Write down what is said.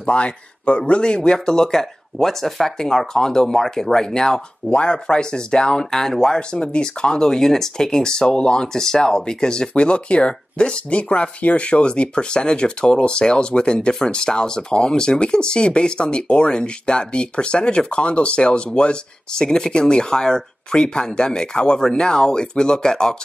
Buy. But really, we have to look at what's affecting our condo market right now. Why are prices down, and why are some of these condo units taking so long to sell? Because if we look here, this neat graph here shows the percentage of total sales within different styles of homes. And we can see based on the orange that the percentage of condo sales was significantly higher pre-pandemic. However, now, if we look at